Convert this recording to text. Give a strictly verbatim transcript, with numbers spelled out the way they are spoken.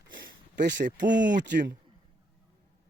Пиши Путін.